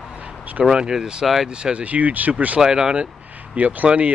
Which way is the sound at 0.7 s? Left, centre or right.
Centre.